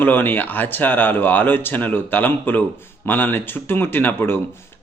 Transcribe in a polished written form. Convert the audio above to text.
లోని ఆచారాలు, ఆలోచనలు, తలంపులు మనల్ని చుట్టుముట్టినప్పుడు.